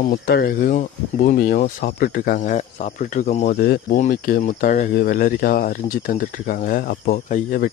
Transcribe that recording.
முத்தழகும் பூமியும் சாப்பிட்டுட்டு இருக்காங்க. சாப்பிட்டுட்டு இருக்கும் போது பூமிக்கு முத்தழகு வெள்ளரிக்காய் அரிஞ்சு தந்துட்டு இருக்காங்க. அப்போ கையை.